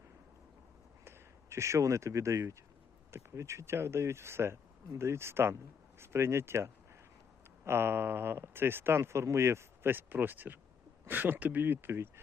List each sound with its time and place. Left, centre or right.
1.0 s speech: right